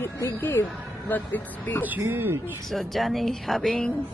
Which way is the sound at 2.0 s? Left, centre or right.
Right.